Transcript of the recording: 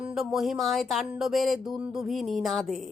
মহিমায় তাণ্ডবের দুন্দুভি নিনাদে।